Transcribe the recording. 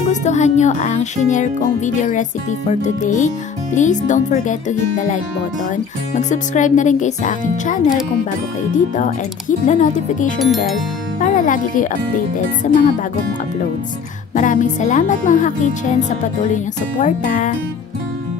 Nagustuhan nyo ang shinare kong video recipe for today, please don't forget to hit the like button. Mag-subscribe na rin kayo sa aking channel kung bago kayo dito and hit the notification bell para lagi kayo updated sa mga bago kong uploads. Maraming salamat mga ka-kitchen sa patuloy niyong suporta!